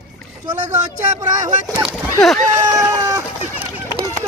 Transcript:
চলে যাচ্ছে, প্রায় হচ্ছে।